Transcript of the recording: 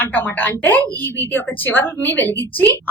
అంటామాట. అంటే ఈ వీటి యొక్క చివరిని వెలిగించి.